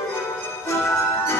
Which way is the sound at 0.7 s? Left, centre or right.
Left.